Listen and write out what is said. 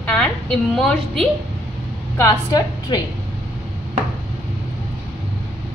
And immerse the custard tray.